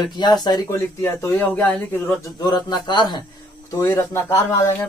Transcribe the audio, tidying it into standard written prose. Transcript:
लड़कियां शायरी को लिखती है। तो ये हो गया यानी कि जो रचनाकार हैं, तो ये रचनाकार में आ जाएंगे।